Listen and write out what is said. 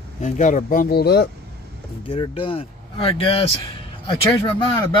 And got her bundled up and get her done. All right, guys, I changed my mind about